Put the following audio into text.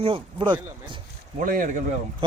ഇവിടെ മുളക് എടുക്കേണ്ടി വരും.